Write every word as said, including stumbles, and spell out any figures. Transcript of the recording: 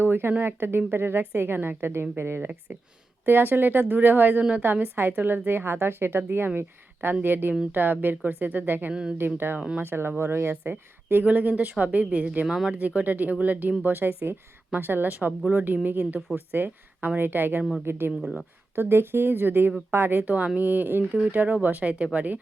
ওইখানেও একটা ডিম পেড়ে রাখছি, এখানেও একটা ডিম পেড়ে রাখছি। তো আসলে এটা দূরে হয় জন্য তো আমি ছাইতলার যে হাতা সেটা দিয়ে আমি টান দিয়ে ডিমটা বের করছি। তো দেখেন ডিমটা মাশাআল্লাহ বড়ই আছে। এগুলো কিন্তু সবই বীজ ডিম। আমার যে কয়টা এগুলো ডিম বসাইছি মাশাআল্লাহ সবগুলো ডিমই কিন্তু ফুটছে আমার এই টাইগার মুরগির ডিমগুলো। তো দেখি যদি পারে তো আমি ইনকিউবেটরও বসাইতে পারি।